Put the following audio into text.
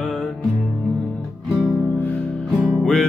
With